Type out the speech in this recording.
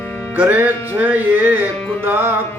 કરે છે એ ખુદા.